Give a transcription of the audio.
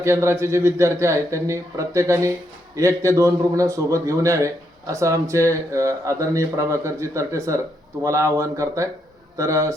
केंद्राचे जे विद्यार्थी आहेत त्यांनी प्रत्येकाने 1 ते 2 रुग्ण सोबत घेऊन यावे असं आमचे आदरणीय प्रभाकरजी तरटे सर तुम्हाला आवाहन करतायत. तर.